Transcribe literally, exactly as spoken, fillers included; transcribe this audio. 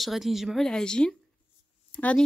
غادي نجمعوا العجين. غادي.